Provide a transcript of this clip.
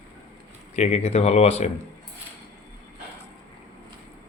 কে কে খেতে ভালোবাসেন?